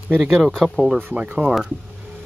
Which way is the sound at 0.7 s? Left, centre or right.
Centre.